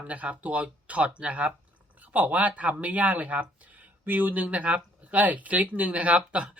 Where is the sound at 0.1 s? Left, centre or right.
Right.